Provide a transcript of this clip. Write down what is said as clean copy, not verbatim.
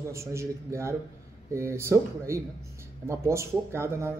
ações de direito imobiliário são por aí, né? É uma pós focada na